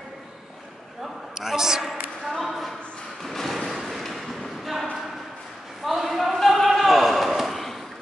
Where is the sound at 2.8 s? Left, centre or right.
Left.